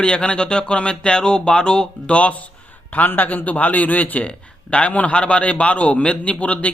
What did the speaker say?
এখানে যথাক্রমে 13, 12, 10, ঠান্ডা কিন্তু ভালোই রয়েছে। ডায়মন্ড হারবারে 12, মেদিনীপুরের দিকে।